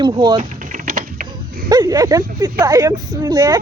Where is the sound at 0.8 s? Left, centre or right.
Right.